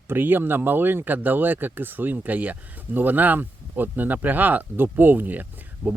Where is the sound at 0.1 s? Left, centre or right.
Right.